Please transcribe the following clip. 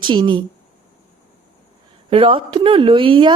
চিনি। রত্ন লইয়া।